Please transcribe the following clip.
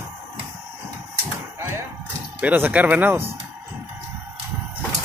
Para ir a sacar venados.